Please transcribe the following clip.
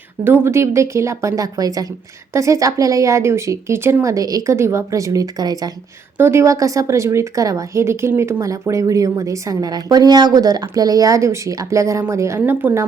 धूप दीप देखील आपण दाखवायचा आहे. तसेच आपल्याला या दिवशी किचनमध्ये एक दिवा प्रज्वलित करायचा आहे. तो दिवा कसा प्रज्वलित करावा हे देखील मी तुम्हाला पुढे व्हिडिओमध्ये सांगणार आहे. पण या अगोदर आपल्याला या दिवशी आपल्या घरामध्ये अन्नपूर्णा.